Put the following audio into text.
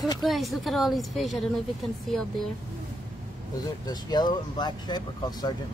Look guys, look at all these fish. I don't know if you can see up there. Those are this yellow and black stripe are called Sergeant.